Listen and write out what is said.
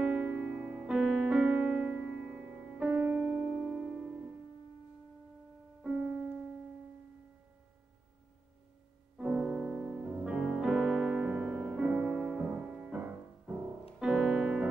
(no speech)